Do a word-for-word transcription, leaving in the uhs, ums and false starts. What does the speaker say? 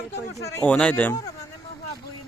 О, найдем. Не могла, бо.